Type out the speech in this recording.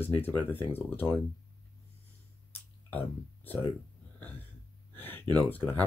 Need to wear the things all the time. So you know what's going to happen.